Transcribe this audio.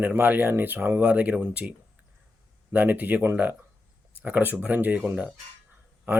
నిర్మాల్యాన్ని స్వామివారి దగ్గర ఉంచి దాన్ని తీయకుండా, అక్కడ శుభ్రం చేయకుండా ఆ